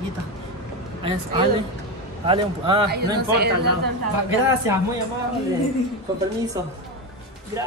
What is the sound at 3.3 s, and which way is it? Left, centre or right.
Speech, right.